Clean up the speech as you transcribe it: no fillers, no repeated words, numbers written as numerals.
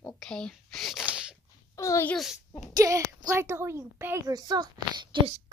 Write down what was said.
Okay. Oh, you why don't you pay yourself? Just.